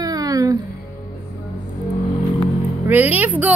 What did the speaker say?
Relief.